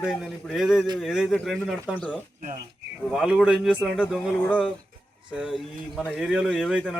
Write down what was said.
అయిందని ఇప్పుడు ఏదైతే ట్రెండ్ నడుస్తూ ఉంటుందో, ఇప్పుడు వాళ్ళు కూడా ఏం చేస్తారంటే దొంగలు కూడా ఈ మన ఏరియాలో ఏవైతే.